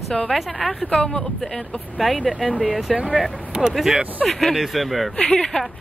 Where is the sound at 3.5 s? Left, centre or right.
Right.